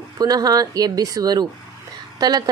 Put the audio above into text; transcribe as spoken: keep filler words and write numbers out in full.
ಪುನಃ ಎಬ್ಬಿಸುವರು. ತಲತಲಾಂತರದಿಂದ.